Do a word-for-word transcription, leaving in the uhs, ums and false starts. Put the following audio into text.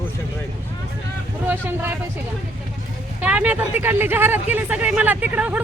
रोशन राय पैसे का? काय, मी तर तिकडली जाहिरात केली सगळे, मला तिकडं.